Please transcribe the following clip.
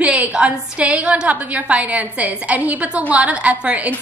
Big on staying on top of your finances, and he puts a lot of effort into